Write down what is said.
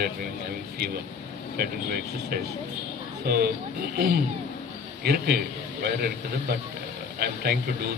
Having fever, I didn't do exercise. So இருக்கு, வயிறு இருக்குது, but I am trying to do.